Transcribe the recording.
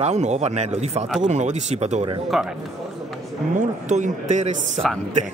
Un nuovo pannello di fatto con un nuovo dissipatore. Corretto. Molto interessante.